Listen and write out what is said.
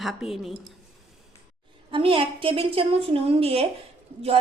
ভাপিয়ে নিই। আমি 1 টেবিল চামচ নুন দিয়ে জল।